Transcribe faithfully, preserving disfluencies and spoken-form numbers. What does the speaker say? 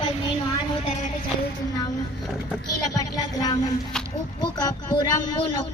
నేను ఆరవ తరగతి చదువుతున్నాము. కీలపట్ల గ్రామం. ఉప్పు కప్పు రంబు.